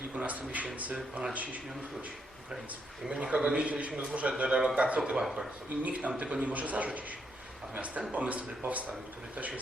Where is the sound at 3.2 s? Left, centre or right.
Right.